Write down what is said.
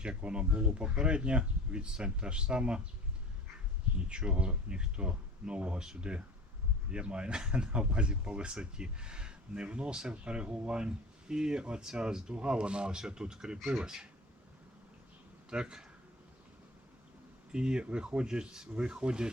Як воно було попереднє, відстань та ж сама. Нічого ніхто нового сюди, я маю на увазі по висоті, не вносив коригувань. І оця ось дуга, вона ось тут кріпилась. Так. І виходять.